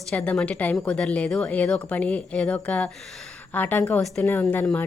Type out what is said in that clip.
చేద్దామంటే టైం కుదరలేదు. ఏదో ఒక పని, ఏదో ఒక ఆటంకం వస్తూనే ఉందన్నమాట.